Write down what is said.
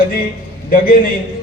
કદી ડગે નહીં.